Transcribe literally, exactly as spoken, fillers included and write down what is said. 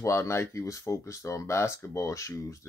While Nike was focused on basketball shoes, the